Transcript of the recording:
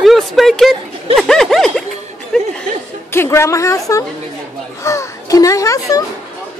You speaking? Can Grandma have some? Can I have some?